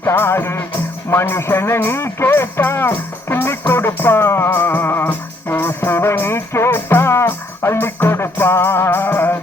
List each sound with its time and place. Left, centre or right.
0.0 s music: left